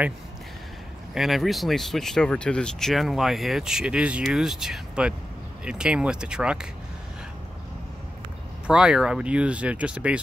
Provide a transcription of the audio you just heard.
And I've recently switched over to this Genwy hitch. It is used, but it came with the truck. Prior, I would use just a basic